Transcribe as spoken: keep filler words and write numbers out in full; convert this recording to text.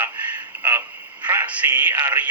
เอ่อพระศรีอริย